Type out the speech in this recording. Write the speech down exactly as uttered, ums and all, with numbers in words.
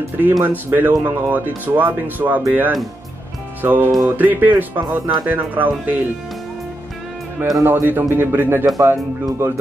three months below mga otit, suwabing suwabe yan. So, three pairs pang out natin ng crown tail. Meron ako ditong binibreed na Japan Blue Gold.